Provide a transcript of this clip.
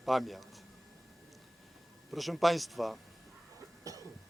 Pamiat. Proszę Państwa,